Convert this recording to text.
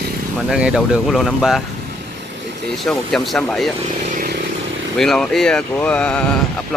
Mình đang ngay đầu đường của lộ 53, địa chỉ số 167 huyện Long ý của ấp.